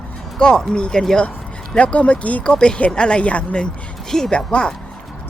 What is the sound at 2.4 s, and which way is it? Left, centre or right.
Speech, centre.